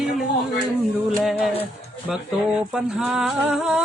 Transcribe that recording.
ลืมดูแล บักโตปัญหา